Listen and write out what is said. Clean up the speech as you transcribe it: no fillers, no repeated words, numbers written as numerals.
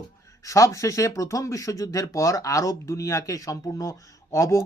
সবশেষে প্রথম বিশ্বযুদ্ধের পর আরব দুনিয়াকে সম্পূর্ণ।